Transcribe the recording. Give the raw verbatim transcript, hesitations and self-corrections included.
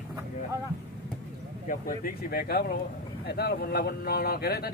Yang penting si Beckham eta lamun lamun nol nol kene.